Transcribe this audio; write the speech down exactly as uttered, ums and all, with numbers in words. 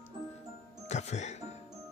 Café.